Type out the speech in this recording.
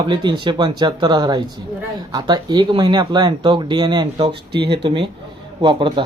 आपली 375 राहायची. आता एक महिने आपला अँटॉक्स डी आणि अँटॉक्स टी हे तुम्ही वापरता.